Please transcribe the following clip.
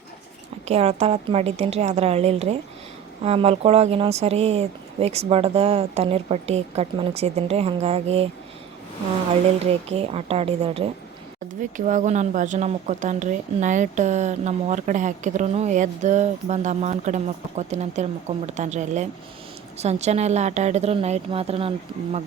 ಆಕೆ ಅಳ್ತಾಳತ್ ಮಾಡಿದ್ದೀನಿ ರೀ, ಆದ್ರೆ ಅಳ್ಳಿಲ್ಲ ರೀ. ಮಲ್ಕೊಳ್ಳೋವಾಗ ಇನ್ನೊಂದು ಸರಿ ವಿಕ್ಸ್ ಬಡ್ದು ತಣ್ಣೀರು ಪಟ್ಟಿ ಕಟ್ಟಿ ಮನಗ್ಸಿದ್ದೀನಿ ರೀ. ಹಾಗಾಗಿ ಅಳ್ಳಿಲ್ಲ ರೀ ಆಕೆ, ಆಟ ಆಡಿದಳು ರೀ. ಅದ್ವಿಕ್ ಇವಾಗೂ ನನ್ನ ಬಾಜುನ ಮಕ್ಕೋತಾನೆ ರೀ. ನೈಟ್ ನಮ್ಮ ಅವ್ವರ ಕಡೆ ಹಾಕಿದ್ರು ಎದ್ದು ಬಂದು ಅಮ್ಮನ ಕಡೆ ಮಕ್ಕೋತೀನಿ ಅಂತೇಳಿ ಮಕ್ಕೊಂಬಿಡ್ತಾನೆ ರೀ ಅಲ್ಲೇ. ಸಂಜೆನ ಎಲ್ಲ ಆಟ ಆಡಿದ್ರು ನೈಟ್ ಮಾತ್ರ ನಾನು.